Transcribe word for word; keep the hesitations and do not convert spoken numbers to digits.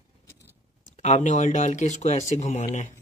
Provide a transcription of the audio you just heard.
आपने ऑयल डाल के इसको ऐसे घुमाना है।